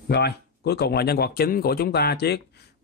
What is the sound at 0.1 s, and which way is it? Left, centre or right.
A man's voice, left.